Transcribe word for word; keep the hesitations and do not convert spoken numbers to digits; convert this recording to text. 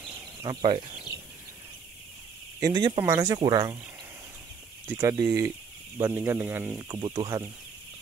Apa ya? Intinya pemanasnya kurang jika dibandingkan dengan kebutuhan.